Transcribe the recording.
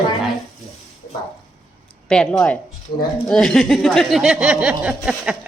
800 นี่นะ เออ